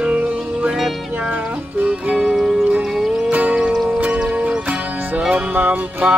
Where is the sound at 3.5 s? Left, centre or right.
Centre.